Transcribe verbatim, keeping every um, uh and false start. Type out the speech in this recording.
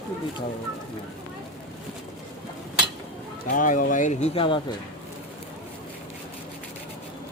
দিতে হবে। তাই বাবা, এর হিসাব আছে।